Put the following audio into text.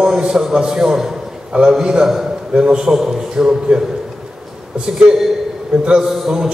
Y salvación a la vida de nosotros. Yo lo quiero. Así que mientras los